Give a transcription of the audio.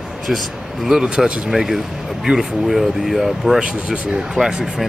Just the little touches make it a beautiful wheel. The brush is just a classic finish.